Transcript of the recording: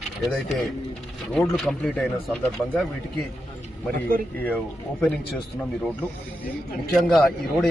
ఏదైతే రోడ్లు కంప్లీట్ అయిన సందర్భంగా వీటికి మరి ఓపెనింగ్ చేస్తున్నాం. ఈ రోడ్లు ముఖ్యంగా ఈ రోడ్.